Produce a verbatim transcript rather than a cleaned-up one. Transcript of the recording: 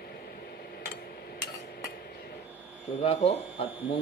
Suga ko at.